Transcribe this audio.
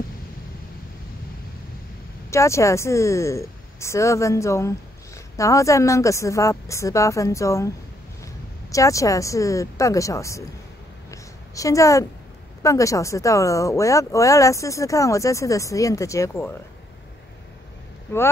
加起来是12分钟，然后再焖个18分钟，加起来是半个小时。现在半个小时到了，我要来试试看我这次的实验的结果了。哇！